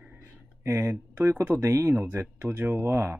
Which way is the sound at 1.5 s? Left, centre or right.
Right.